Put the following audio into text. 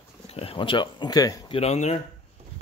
Okay, watch out. Okay, get on there.